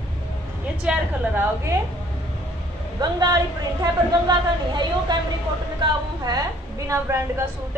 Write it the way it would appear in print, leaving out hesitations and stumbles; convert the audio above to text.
ये चार कलर आओगे। गंगा वाली प्रिंट है, पर गंगा का नहीं है, यो कैमरिक कॉटन का वो है, बिना ब्रांड का सूट।